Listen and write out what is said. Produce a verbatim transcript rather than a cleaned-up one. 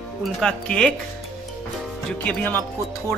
उनका केक, जो कि अभी हम आपको थोड़ा।